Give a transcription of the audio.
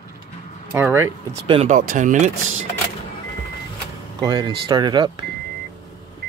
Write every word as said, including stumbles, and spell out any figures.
All right, it's been about ten minutes. Go ahead and start it up.